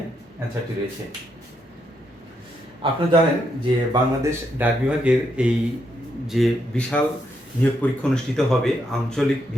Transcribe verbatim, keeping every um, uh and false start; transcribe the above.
অ্যান্সারটি রয়েছে। আপনারা জানেন যে বাংলাদেশ ডাক বিভাগের এই যে বিশাল নিয়োগ পরীক্ষা অনুষ্ঠিত হবে আঞ্চলিক।